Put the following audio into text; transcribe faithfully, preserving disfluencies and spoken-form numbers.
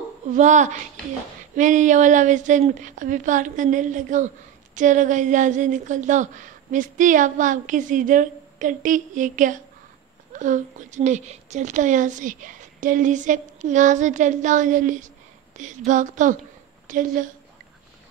वाह, मैंने ये वाला मिशन अभी पार करने लगा हूँ। चलो गाइस यहाँ से निकलता हूँ। मिस्त्री आप आपकी सीधे कटी, ये क्या? आ, कुछ नहीं। चलता हूँ यहाँ से जल्दी से, यहाँ से चलता हूँ जल्दी से, तेज भागता हूँ। चलता।